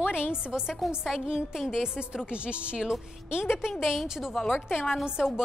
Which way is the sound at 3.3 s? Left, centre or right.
Right.